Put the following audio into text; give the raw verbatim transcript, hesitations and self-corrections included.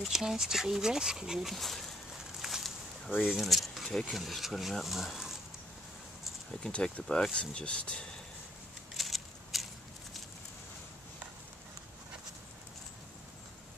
Chance to be rescued. Where are you gonna take him? Just put him out in the... I can take the box and just...